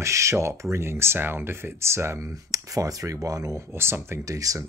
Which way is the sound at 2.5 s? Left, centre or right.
Right.